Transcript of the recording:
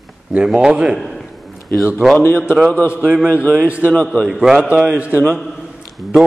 Не може. И затова ние трябва да стоиме за истината. И коя е тая истина?